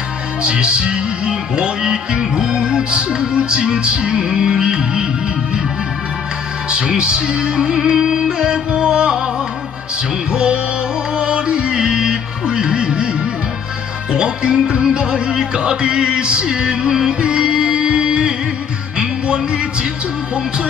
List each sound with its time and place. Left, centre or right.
0.4 s music: right
6.7 s music: right
10.3 s music: right